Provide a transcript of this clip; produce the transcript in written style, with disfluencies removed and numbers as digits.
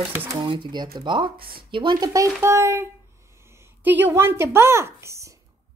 Is going to get the box. You want the paper? Do you want the box?